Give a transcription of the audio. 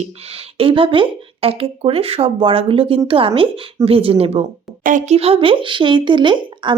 এইভাবে এক এক করে সব বড়াগুলো কিন্তু আমি ভেজে নেব। একইভাবে সেই তেলে আমি।